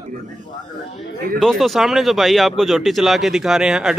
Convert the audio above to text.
दोस्तों सामने जो भाई आपको झोटी चला के दिखा रहे हैं।